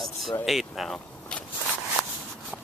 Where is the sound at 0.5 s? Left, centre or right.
Centre.